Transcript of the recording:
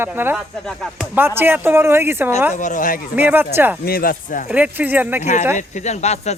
আপনারা। বাচ্চা এত বড় হয়ে গেছে মামা। এত বড় হয়ে গেছে। মেয়ে বাচ্চা? মেয়ে বাচ্চা। রেড ফ্রিজিয়ান নাকি এটা? রেড ফ্রিজিয়ান বাচ্চা।